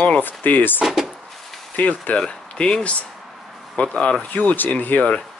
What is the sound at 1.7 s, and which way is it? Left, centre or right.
Speech, left.